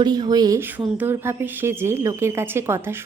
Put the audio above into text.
হয়ে সুন্দরভাবে সেজে লোকের কাছে কথা।